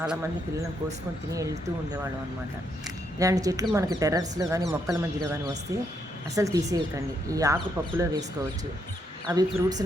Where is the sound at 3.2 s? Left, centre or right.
Centre.